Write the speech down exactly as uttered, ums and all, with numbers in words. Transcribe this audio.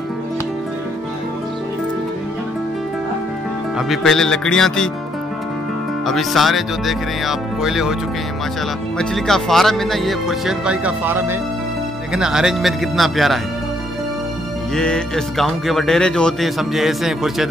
अभी पहले लकड़ियाँ थी, अभी सारे जो देख रहे हैं आप कोयले हो चुके हैं माशाल्लाह। मछली का फार्म है ना, ये खुर्शीद भाई का फार्म है। देखें ना अरेंजमेंट कितना प्यारा है। ये इस गांव के वडेरे जो होते हैं समझे ऐसे हैं खुर्शीद।